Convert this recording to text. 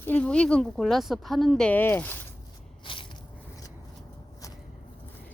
일부 익은 거 골라서 파는데.